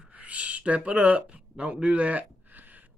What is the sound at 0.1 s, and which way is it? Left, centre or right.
Speech, right.